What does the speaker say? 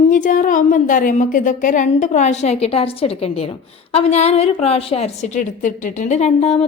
കുഞ്ഞു ജാറാകുമ്പോൾ എന്താ പറയുക, നമുക്ക് ഇതൊക്കെ രണ്ട് പ്രാവശ്യമാക്കിയിട്ട് അരച്ചെടുക്കേണ്ടി വരും. അപ്പോൾ ഞാനൊരു പ്രാവശ്യം അരച്ചിട്ട് എടുത്തിട്ടിട്ടുണ്ട്. രണ്ടാമത്തെ